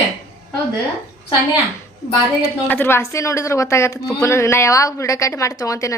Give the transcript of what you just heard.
ಹೌದು. ಸಾನ್ಯಾ, ಬಾರಿ ಆಗೈತ್ ನೋಡಿ. ಅದ್ರ ವಾಸನೆ ನೋಡಿದ್ರೆ ಗೊತ್ತಾಗತ್ತ ಪುಪ್ಪನ. ನಾ ಯಾವಾಗ ವಿಡಿಯೋ ಕಟ್ ಮಾಡಿ ತಗೊಂತೇನೆ.